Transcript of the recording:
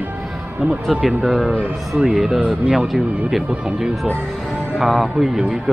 那么这边的四爷的庙就有点不同，就是说它会有一个。